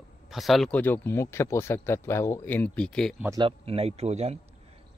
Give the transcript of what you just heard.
फसल को जो मुख्य पोषक तत्व है वो NPK मतलब नाइट्रोजन,